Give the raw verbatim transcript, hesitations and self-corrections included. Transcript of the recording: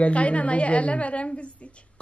Kaynanayı ele veren bizdik.